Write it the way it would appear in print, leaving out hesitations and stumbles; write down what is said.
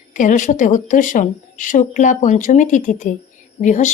1373 সন শুক্লা পঞ্চমী তিথিতে।